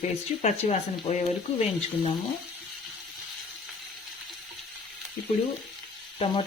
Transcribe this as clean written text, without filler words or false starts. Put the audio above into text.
Paste పచ్చివాసన పోయే వరకు వేయించుకుందాము. ఇప్పుడు టమాటా.